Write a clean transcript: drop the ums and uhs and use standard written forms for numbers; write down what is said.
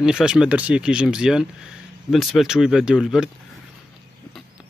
يعني فاش ما درتيه كيجي مزيان. بالنسبة للتويبات ديال البرد.